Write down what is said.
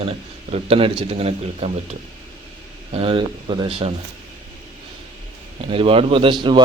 ഇങ്ങനെ റിട്ടേൺ അടിച്ചിട്ട് ഇങ്ങനെ കേൾക്കാൻ പറ്റും. അങ്ങനെ ഒരു പ്രദേശമാണ്. അങ്ങനെ ഒരുപാട് പ്രദേശം.